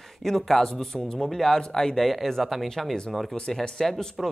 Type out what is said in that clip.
E no caso dos fundos imobiliários, a ideia é exatamente a mesma. Na hora que você recebe os